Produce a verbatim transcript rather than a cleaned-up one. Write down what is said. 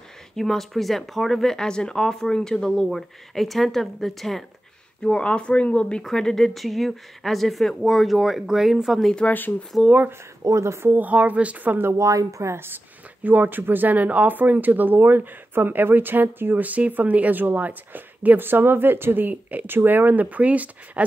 You must present part of it as an offering to the Lord, a tenth of the tenth. Your offering will be credited to you as if it were your grain from the threshing floor or the full harvest from the winepress. You are to present an offering to the Lord from every tenth you receive from the Israelites. Give some of it to the to Aaron the priest as